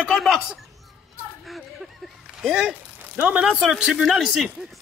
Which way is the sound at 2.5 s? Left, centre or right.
Centre.